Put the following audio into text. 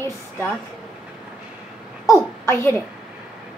You stuck? Oh, I hit it.